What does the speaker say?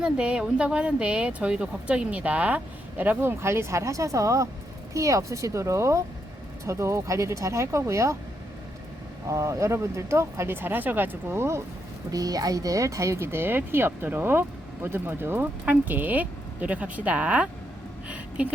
하는데 온다고 하는데 저희도 걱정입니다. 여러분 관리 잘 하셔서 피해 없으시도록 저도 관리를 잘 할 거고요. 여러분들도 관리 잘 하셔가지고 우리 아이들 다육이들 피해 없도록 모두 모두 함께 노력합시다. 핑크.